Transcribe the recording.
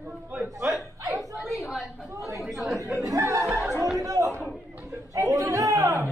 Ay! Ay! Sorry! Sorry na! Sorry na!